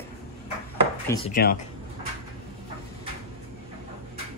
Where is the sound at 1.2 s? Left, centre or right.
Left.